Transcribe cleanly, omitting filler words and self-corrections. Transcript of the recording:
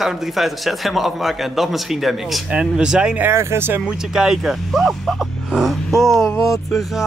Gaan we de 350Z helemaal afmaken en dan misschien de MX. En we zijn ergens en moet je kijken. Oh, wat een gaaf.